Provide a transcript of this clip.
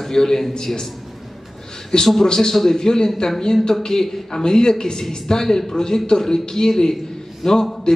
Violencias. Es un proceso de violentamiento que a medida que se instala el proyecto requiere, ¿no?, de